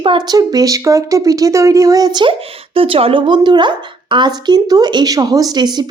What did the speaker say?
পারছো বেশ কয়েকটা পিঠে তৈরি হয়েছে। তো চলো বন্ধুরা, আজ কিন্তু এই সহজ রেসিপি।